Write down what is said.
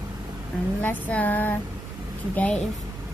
I'm Lessa. Today is